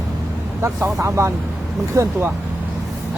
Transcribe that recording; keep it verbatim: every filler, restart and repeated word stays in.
สักสองสามวันมันเคลื่อนตัว